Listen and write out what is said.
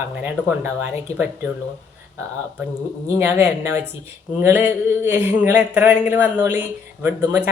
അങ്ങനെ അങ്ങോട്ട് കൊണ്ടുപോകാനൊക്കെ പറ്റുള്ളൂ. അപ്പം ഇനി ഞാൻ വരണ വെച്ച് നിങ്ങൾ എത്ര വേണമെങ്കിലും വന്നോളി. ഇവിടെ.